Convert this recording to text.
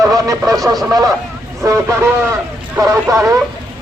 सर्वांनी प्रशासनाला सहकार्य करायचं आहे.